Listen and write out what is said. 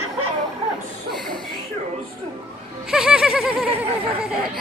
Oh, I'm so confused.